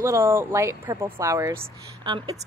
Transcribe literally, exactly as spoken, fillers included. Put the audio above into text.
Little light purple flowers. Um, it's